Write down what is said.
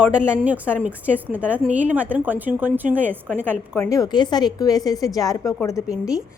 పౌడర్లన్నీ ఒకసారి మిక్స్ చేసుకున్న తర్వాత నీళ్ళు మాత్రం కొంచెం కొంచెంగా వేసుకొని కలుపుకోండి. ఒకేసారి ఎక్కువ వేసేసి జారిపోకూడదు పిండి.